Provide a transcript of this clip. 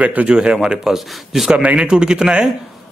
Vector जो है हमारे पास, जिसका मैग्नीट्यूड कितना है?